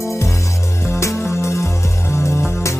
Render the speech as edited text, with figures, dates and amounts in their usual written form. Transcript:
(no speech)